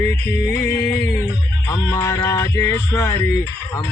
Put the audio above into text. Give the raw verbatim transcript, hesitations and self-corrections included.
అమ్మ రాజేశ్వరి. అమ్మ.